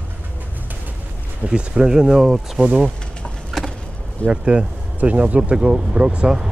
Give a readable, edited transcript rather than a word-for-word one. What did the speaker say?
Jakieś sprężyny od spodu, jak te coś na wzór tego Broxa.